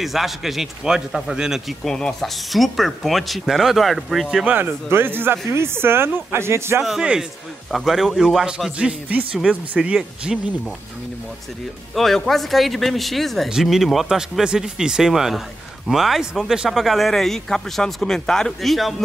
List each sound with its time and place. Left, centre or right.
0.0 s speech: centre
1.9 s speech: centre
4.5 s speech: right
4.8 s speech: right
6.8 s speech: centre
8.7 s speech: centre
11.9 s speech: centre